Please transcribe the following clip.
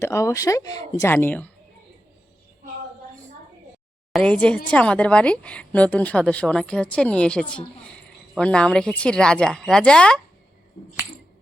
অবশ্যই জানিও। আর এই যে হচ্ছে আমাদের বাড়ির নতুন সদস্য, ওনাকে হচ্ছে নিয়ে এসেছি। ওর নাম রেখেছি রাজা। রাজা।